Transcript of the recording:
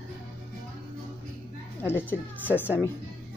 A little bit sesame.